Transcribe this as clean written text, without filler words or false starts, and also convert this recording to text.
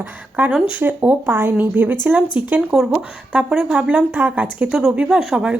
কারণ ও পায়নি। ভেবেছিলাম চিকেন করব, তারপরে ভাবলাম থাক, আজকে তো রবিবার, সবার।